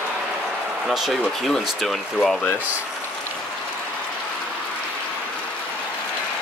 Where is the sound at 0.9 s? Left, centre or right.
Centre.